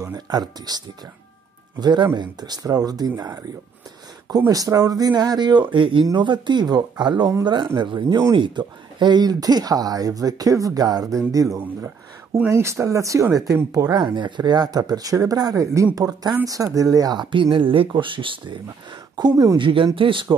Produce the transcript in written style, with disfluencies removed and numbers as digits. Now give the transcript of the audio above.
Artistica. Veramente straordinario. Come straordinario e innovativo a Londra, nel Regno Unito, è il The Hive Kew Garden di Londra, una installazione temporanea creata per celebrare l'importanza delle api nell'ecosistema. Come un gigantesco